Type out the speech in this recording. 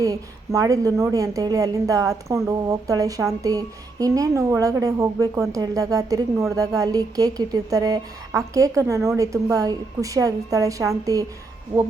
ಮಾಡಿದ್ಲು ನೋಡಿ ಅಂತ ಹೇಳಿ ಅಲ್ಲಿಂದ ಹತ್ಕೊಂಡು ಹೋಗ್ತಾಳೆ ಶಾಂತಿ. ಇನ್ನೇನು ಒಳಗಡೆ ಹೋಗಬೇಕು ಅಂತ ಹೇಳಿದಾಗ ತಿರುಗಿ ನೋಡಿದಾಗ ಅಲ್ಲಿ ಕೇಕ್ ಇಟ್ಟಿರ್ತಾರೆ. ಆ ಕೇಕನ್ನು ನೋಡಿ ತುಂಬ ಖುಷಿಯಾಗಿರ್ತಾಳೆ ಶಾಂತಿ.